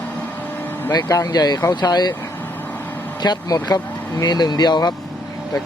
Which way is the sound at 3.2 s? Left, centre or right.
Left.